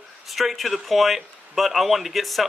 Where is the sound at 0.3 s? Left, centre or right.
Centre.